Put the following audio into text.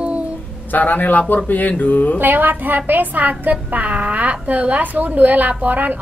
Carane lapor piye, Nduk? Lewat HP saged, Pak. Bawaslu duwe laporan.